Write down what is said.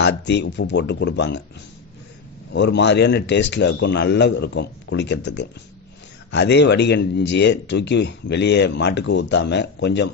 ஆற்றி உப்பு போட்டு கொடுப்பாங்க. ஒரு மாதிரியான டேஸ்ட்டில் இருக்கும், நல்லா இருக்கும் குடிக்கிறதுக்கு. அதே வடிகஞ்சியை தூக்கி வெளியே மாட்டுக்கு ஊற்றாமல் கொஞ்சம்.